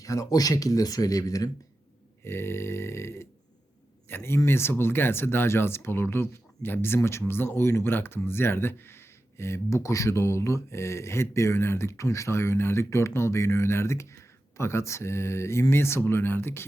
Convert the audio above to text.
Yani o şekilde söyleyebilirim. Yani Invincible gelse daha cazip olurdu. Yani bizim açımızdan oyunu bıraktığımız yerde bu koşuda oldu. Headbey'i önerdik, Tunç Dağ'ı önerdik, Dört Nal Bey'ini önerdik. Fakat Invincible önerdik.